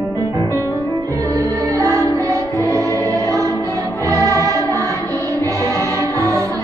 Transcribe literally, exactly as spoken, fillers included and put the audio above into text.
Truande, treande, prøvan i neva.